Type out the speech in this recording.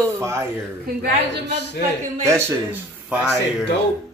Fire. Congratulations. That shit is fire. That shit dope.